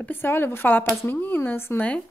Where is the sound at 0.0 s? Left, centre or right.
Left.